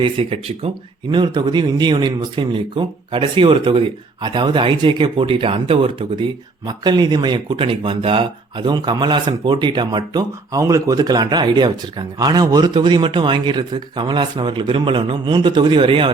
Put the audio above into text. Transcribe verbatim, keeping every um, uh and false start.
தேசிய கட்சிக்கும், இன்னொரு தொகுதி இந்திய யூனியன் முஸ்லீம் லீக்கும், கடைசி ஒரு தொகுதி, அதாவது ஐஜேகே போட்டிட்ட அந்த ஒரு தொகுதி மக்கள் நீதி மய்யம் கூட்டணிக்கு வந்தா, அதுவும் கமல்ஹாசன் போட்டிட்டா மட்டும் அவங்களுக்கு ஒதுக்கலான்ற ஐடியா வச்சிருக்காங்க. ஆனா ஒரு தொகுதி மட்டும் வாங்கிடுறதுக்கு கமல்ஹாசன் அவர்கள் விரும்பலன்னு மூன்று தொகுதி வரையும் அவர்.